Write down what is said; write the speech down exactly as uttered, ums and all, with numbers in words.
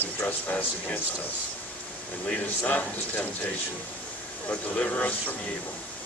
Who trespass against us. And lead us not into temptation, but deliver us from evil.